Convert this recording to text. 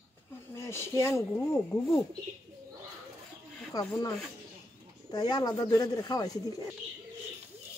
Xi'an গুগু গুগু খাবো না, তাই আলাদা ধরে ধরে খাওয়াইছি দিকে।